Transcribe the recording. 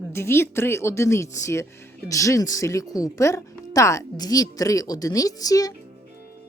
2-3 одиниці джинси Lee Cooper та 2-3 одиниці.